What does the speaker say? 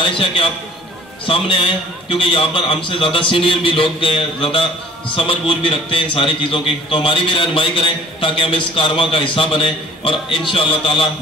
है कि आप सामने आए, क्योंकि यहाँ पर हमसे ज़्यादा सीनियर भी लोग हैं, ज़्यादा समझ बूझ भी रखते हैं इन सारी चीज़ों की, तो हमारी भी रहनुमाई करें ताकि हम इस कारवां का हिस्सा बने और इंशाअल्लाह ताला।